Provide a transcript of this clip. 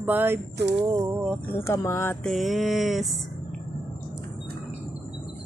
Survive to aking kamatis.